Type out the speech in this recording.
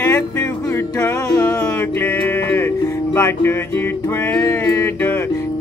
သုဃုထၢကျဲ ဘၣ်တယုၢ်ထွဲဒီး